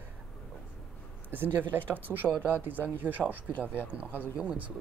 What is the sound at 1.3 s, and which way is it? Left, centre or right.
Speech, right.